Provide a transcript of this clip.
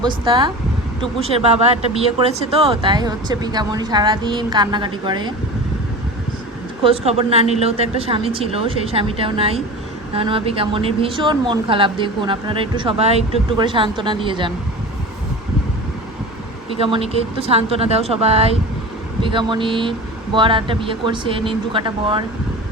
অবস্থা। টুকুসের বাবা একটা বিয়ে করেছে তো, তাই হচ্ছে পিকামণি সারাদিন কান্নাকাটি করে। খোঁজ খবর না নিলেও তো একটা স্বামী ছিল, সেই স্বামীটাও নাই। এখন আমার পিকামণির ভীষণ মন খারাপ। দেখুন আপনারা একটু সবাই একটু একটু করে সান্ত্বনা দিয়ে যান। পিকামণিকে একটু সান্ত্বনা দাও সবাই। পিকামণির বর একটা বিয়ে করছে, নেঞ্জু কাটা বর।